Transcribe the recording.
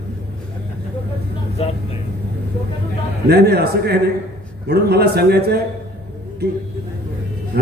नाही नाही, असं काय नाही. म्हणून मला सांगायचं आहे की.